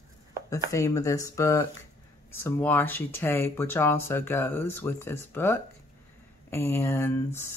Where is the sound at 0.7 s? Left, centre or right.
Centre.